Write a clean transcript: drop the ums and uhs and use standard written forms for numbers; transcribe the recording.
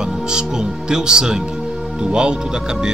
Com o teu sangue, do alto da cabeça.